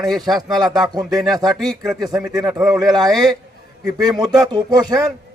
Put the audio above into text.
हे शासनाला दाखवून देण्यासाठी कृती समितीनं ठरवलेलं आहे की बेमुदत उपोषण.